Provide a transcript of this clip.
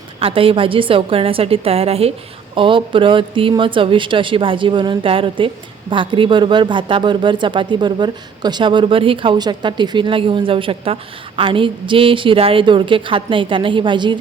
आता ही भाजी सर्व करण्यासाठी तयार आहे. अप्रतिम चविष्ट अशी भाजी बनवून तयार होते. भाकरीबरोबर, भाताबरोबर, चपातीबरोबर, कशाबरोबरही खाऊ शकता, टिफिनला घेऊन जाऊ शकता. आणि जे शिराळे दोडके खात नाही त्यांना ही भाजी.